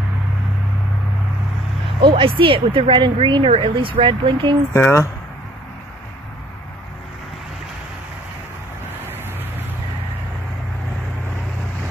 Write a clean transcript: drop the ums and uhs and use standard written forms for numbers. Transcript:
Oh, I see it with the red and green, or at least red blinking. Yeah.